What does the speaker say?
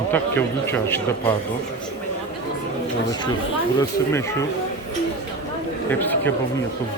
Antakya Ulu Çarşı'da pardon. Dolaşıyoruz. Burası meşhur. Tepsi kebabın yapıldığı.